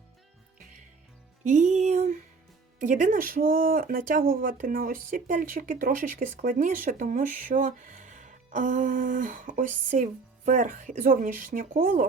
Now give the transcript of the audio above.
І єдине, що натягувати на ось ці пяльчики трошечки складніше, тому що ось цей верх, зовнішнє коло.